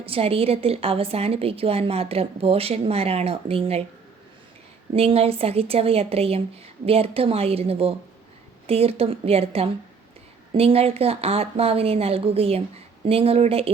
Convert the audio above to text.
ശരീരത്തിൽ അവസാനിപ്പിക്കുവാൻ മാത്രം ഭോഷന്മാരാണോ നിങ്ങൾ? നിങ്ങൾ സഹിച്ചവയത്രയും വ്യർത്ഥമായിരുന്നുവോ? തീർത്തും വ്യർത്ഥം. നിങ്ങൾക്ക് ആത്മാവിനെ നൽകുകയും നിങ്ങളുടെ